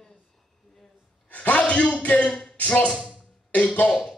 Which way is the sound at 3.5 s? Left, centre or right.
Left.